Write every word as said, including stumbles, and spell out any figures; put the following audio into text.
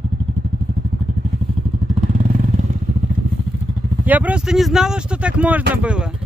Я просто не знала, что так можно было.